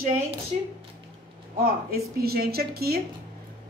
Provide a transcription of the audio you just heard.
Gente, ó, esse pingente aqui.